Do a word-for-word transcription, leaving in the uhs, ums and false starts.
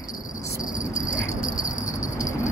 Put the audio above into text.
Speed.